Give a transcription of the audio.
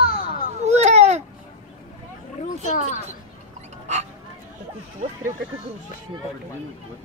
Круто! Такой хвост прям как игрушечный такой.